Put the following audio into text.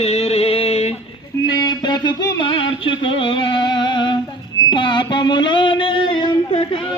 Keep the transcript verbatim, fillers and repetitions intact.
నీ బ్రతుకు మార్చుకోవా, పాపములోనే ఎంత.